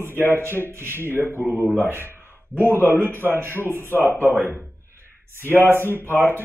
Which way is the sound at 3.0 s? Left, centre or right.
Right.